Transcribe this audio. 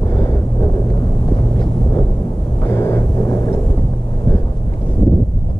(no speech)